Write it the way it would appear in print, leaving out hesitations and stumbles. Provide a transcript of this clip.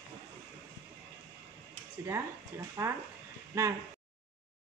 Sudah, sudah. Nah.